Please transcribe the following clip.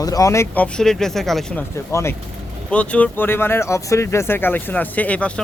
আমাদের অনেক অপসরি ড্রেসের কালেকশন আসছে, অনেক প্রচুর পরিমাণের অপসরি ড্রেসের কালেকশন আসছে। এই পাশটা।